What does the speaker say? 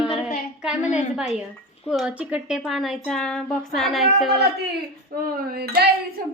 करताय. काय म्हणायचं बाई, चिकट टेप आणायचा, बॉक्स आणायचं. मला ती डायरी.